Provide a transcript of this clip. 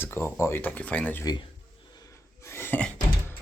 Go. O, i takie fajne drzwi.